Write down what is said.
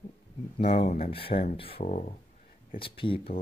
Known and famed for its people.